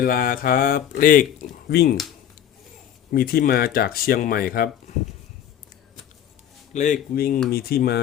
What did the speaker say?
ลาครับ เลขวิ่ง มีที่มาจากเชียงใหม่ครับ เลขวิ่งมีที่มา